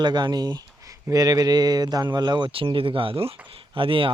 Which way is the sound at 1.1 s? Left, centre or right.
Right.